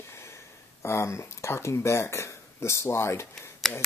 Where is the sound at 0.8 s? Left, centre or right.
Left.